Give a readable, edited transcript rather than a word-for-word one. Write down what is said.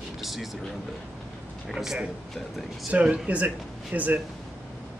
Just use it around the, I guess Okay. that thing. So is it?